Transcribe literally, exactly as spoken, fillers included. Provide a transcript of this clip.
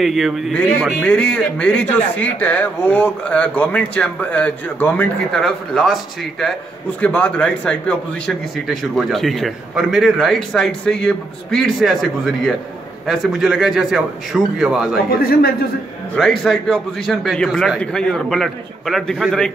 ये मेरी मेरी मेरी जो सीट है वो government chamber government की तरफ लास्ट सीट है, उसके बाद राइट साइड पे अपोजिशन की सीटें शुरू हो जाती हैं और मेरे राइट साइड से ये स्पीड से ऐसे गुजरी है, ऐसे मुझे लगा जैसे शू की आवाज आई है। अपोजिशन बेंचों से राइट साइड पे अपोजिशन बेंच। ये ब्लड दिखाइए, ब्लड ब्लड दिखाइए जरा।